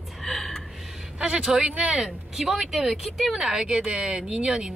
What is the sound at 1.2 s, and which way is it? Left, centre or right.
Speech, centre.